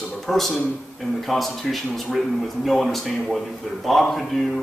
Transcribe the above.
Of a person, and the Constitution was written with no understanding of what a nuclear bomb could do.